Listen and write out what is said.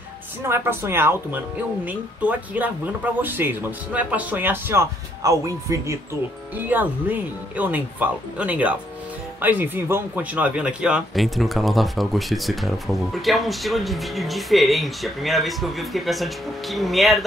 Se não é pra sonhar alto, mano, eu nem tô aqui gravando pra vocês, mano. Se não é pra sonhar assim, ó, ao infinito e além, eu nem falo, eu nem gravo. Mas enfim, vamos continuar vendo aqui, ó. Entre no canal do Rafael, gostei desse cara, por favor. Porque é um estilo de vídeo diferente. A primeira vez que eu vi, eu fiquei pensando, tipo, que merda.